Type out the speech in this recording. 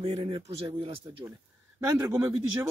Avere nel proseguo della stagione. Mentre, come vi dicevo